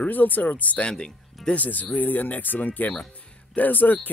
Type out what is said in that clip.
The results are outstanding. This is really an excellent camera. There's a